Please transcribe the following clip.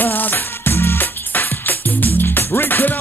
Reaching out.